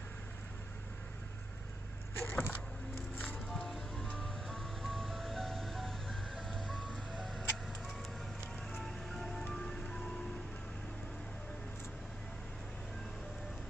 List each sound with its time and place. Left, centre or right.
2.1 s a sound: left
3.3 s music: centre
8.8 s music: centre